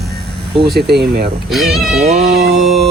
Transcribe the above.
Pussy Tamer. Oh!